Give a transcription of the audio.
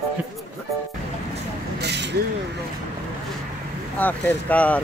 آخر کار۔